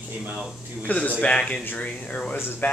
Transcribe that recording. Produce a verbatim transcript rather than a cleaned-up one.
Came out two weeks Because of his later. back injury, or was his back?